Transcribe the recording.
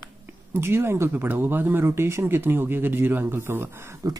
Zero angle पे पड़ा हुआ, बाद में रोटेशन कितनी होगी अगर जीरो एंगल पे होगा, तो।